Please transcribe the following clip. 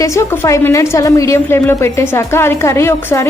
ఒక 5 మినిట్స్ అలా మీడియం ఫ్లేమ్లో పెట్టేశాక అది కర్రీ ఒకసారి.